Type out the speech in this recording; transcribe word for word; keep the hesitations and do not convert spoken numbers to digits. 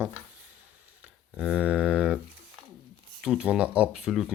Е, Тут вона абсолютно.